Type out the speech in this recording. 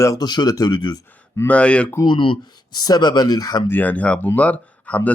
Veyahut da şöyle tevil ediyoruz. Ma yekunu sebeben lil hamdi yani ha bunlar hamde.